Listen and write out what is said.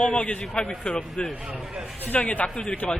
어마어마하게 지금 팔고 있고 여러분들. 시장에 닭들도 이렇게 많이.